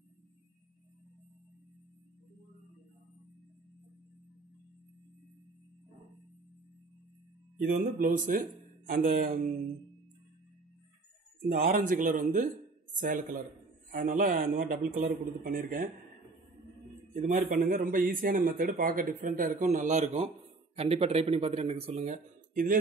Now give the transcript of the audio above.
இது வந்து ப்ளவுஸு. இந்த ஆரஞ்சு கலர் வந்து சேலை கலர், அதனால் அந்த மாதிரி டபுள் கலர் கொடுத்து பண்ணியிருக்கேன். இது மாதிரி பண்ணுங்கள், ரொம்ப ஈஸியான மெத்தடு, பார்க்க டிஃப்ரெண்ட்டாக இருக்கும், நல்லாயிருக்கும். கண்டிப்பாக ட்ரை பண்ணி பார்த்துட்டு எனக்கு சொல்லுங்கள். இதிலே.